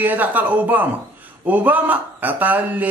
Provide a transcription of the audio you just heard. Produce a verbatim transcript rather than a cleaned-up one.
هذا عطى لاوباما، أوباما عطى.